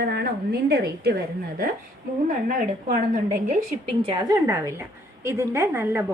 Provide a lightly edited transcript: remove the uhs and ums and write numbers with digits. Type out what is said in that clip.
ആണ് ഒന്നിന്റെ റേറ്റ് വരുന്നത്. മൂന്നെണ്ണം എടുക്കുകയാണെന്നുണ്ടെങ്കിൽ ഷിപ്പിംഗ് ചാർജ് ഉണ്ടാവില്ല. ഇതിന്റെ നല്ല